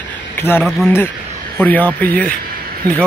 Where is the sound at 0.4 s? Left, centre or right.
Centre.